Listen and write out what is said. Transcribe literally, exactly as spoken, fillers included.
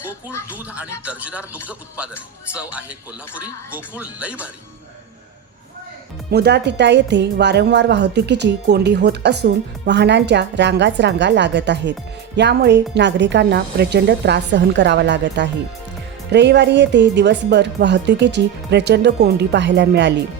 गोकुळ दूध आणि दर्जेदार दुग्ध उत्पादने. चव आहे कोल्हापुरी, गोकुळ लई भारी. मुदाळतिट्टा येथे वारंवार वाहतुकीची कोंडी होत असून वाहनांच्या रांगाच रांगा लागत आहेत. यामुळे नागरिकांना प्रचंड त्रास सहन करावा लागत आहे. रविवारी येथे दिवसभर वाहतुकीची प्रचंड कोंडी पाहायला मिळाली.